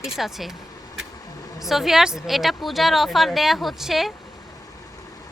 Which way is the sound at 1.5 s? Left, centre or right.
Centre.